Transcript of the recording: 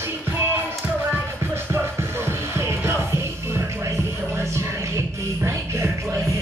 She can show how you push work through the weekend. Go. Skateboard boys be the ones tryna get me. Biker boys.